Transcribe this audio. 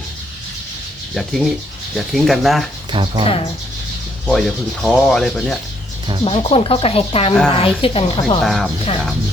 อย่าทิ้งกันนะ ครับพ่อ ค่ะ พ่ออย่าเพิ่งท้ออะไรแบบเนี้ย ครับ บางคนเขาก็ให้ตามหลายคือกันค่ะ ให้ พ่อ ตามให้ ค่ะ ตาม